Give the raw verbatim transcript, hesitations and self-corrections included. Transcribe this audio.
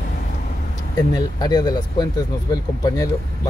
En el área de las puentes nos ve el compañero.